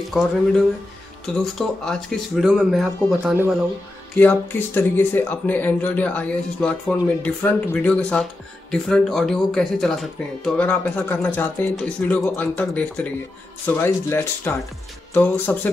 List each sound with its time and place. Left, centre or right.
0.2 s speech: centre